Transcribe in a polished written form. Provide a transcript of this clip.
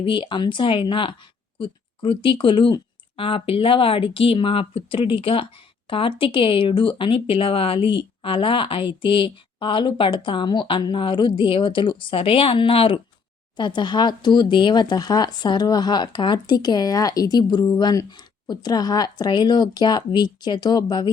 అంశ అయిన కృత్తికలు ఆ పిల్లవాడికి మా పుత్రుడిగా కార్తికేయుడు అని పిలవాలి. అలా అయితే పాలు పడతాము అన్నారు దేవతలు. సరే అన్నారు. తతః తు దేవతాః సర్వాః కార్తికేయ ఇతి బ్రువన్. పుత్రః త్రైలోక్య విఖ్యాతో.